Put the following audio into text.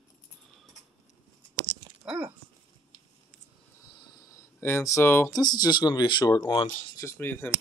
And so this is just going to be a short one. Just me and him.